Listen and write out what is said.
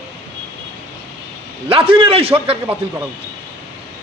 লাথি মেরে এই সরকারকে বাতিল করা উচিত।